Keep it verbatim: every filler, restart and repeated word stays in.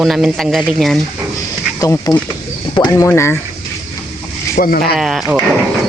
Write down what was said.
Namin tanggalin yan. Itong pu- upuan muna. Kuwan na Para, oo.